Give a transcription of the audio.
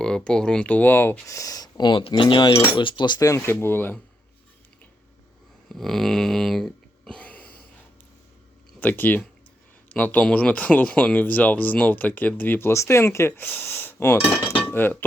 погрунтував. От, міняю, ось пластинки були. Такі на тому ж металоломі взяв знов таки дві пластинки. От.